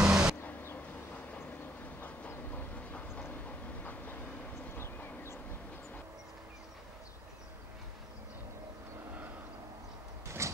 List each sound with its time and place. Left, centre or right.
0.0 s vehicle: centre
2.0 s train: left
10.2 s sliding door: right